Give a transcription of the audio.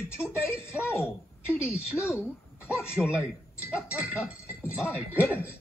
2 days slow. 2 days slow? Of course you're late. My goodness.